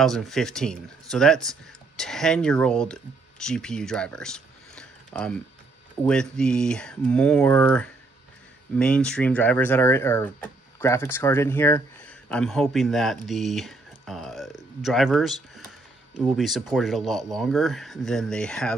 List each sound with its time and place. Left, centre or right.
0.0 s speech: centre